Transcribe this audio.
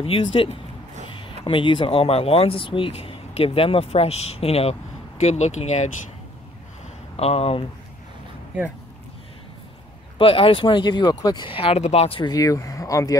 Used it. I'm gonna use it on all my lawns this week. Give them a fresh, you know, good looking edge. Yeah. But I just want to give you a quick out of the box review on the